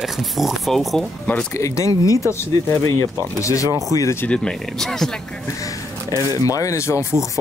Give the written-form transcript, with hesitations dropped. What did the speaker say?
Echt een vroege vogel. Maar ik denk niet dat ze dit hebben in Japan. Dus het is wel een goeie dat je dit meeneemt. Dat is lekker. En Marvin is wel een vroege vogel.